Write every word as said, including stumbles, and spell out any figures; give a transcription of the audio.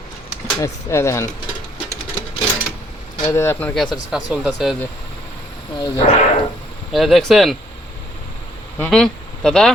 এই দেখেন, এই যে আপনার গ্যাসের কাজ চলতেছে, এই যে এই যে এই দেখছেন। হুম দাদা।